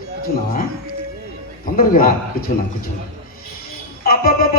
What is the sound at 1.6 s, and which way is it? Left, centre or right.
Speech, left.